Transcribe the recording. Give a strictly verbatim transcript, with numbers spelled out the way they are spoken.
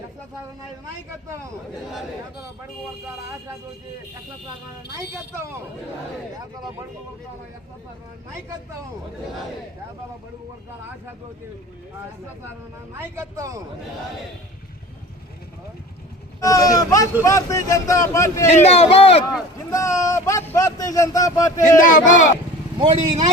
SSR Naidu నాయకత్వం. పేదల బడుగు వర్గాల ఆశాజ్యోతి ఎస్ఎస్ఆర్ నాయుడు నాయకత్వం. పేదల బడుగు వర్గాల ఎస్ఎస్ఆర్ నాయుడు నాయకత్వం. పేదల బడుగు వర్గాల ఆశాజ్యోతి ఎస్ఎస్ఆర్ నాయుడు నాయకత్వం. జిందాబాద్ భారతీయ జనతా పార్టీ. జిందాబాద్. జిందాబాద్ భారతీయ జనతా పార్టీ. జిందాబాద్. మోడీ.